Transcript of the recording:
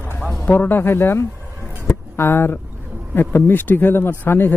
পরোটা খাইলাম আর একটা মিষ্টি খেলাম আর ছানি।